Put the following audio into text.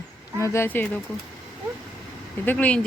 എന്നാ ചെയ്ത് നോക്കൂ. ഇത് ക്ലീൻ.